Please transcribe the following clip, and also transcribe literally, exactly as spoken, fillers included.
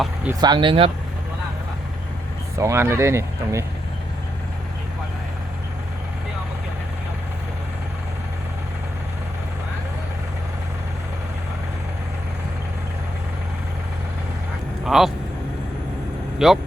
อีกฝั่งหนึ่งครับ สองอันเลยได้นี่ตรงนี้ เอา ยก